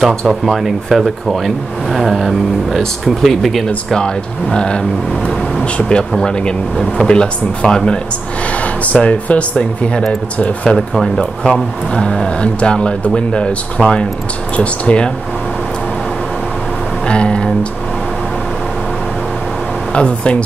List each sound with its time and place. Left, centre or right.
0.3 s speech: centre
3.6 s speech: centre
8.8 s speech: left
9.6 s speech: centre
17.1 s speech: centre
19.9 s speech: left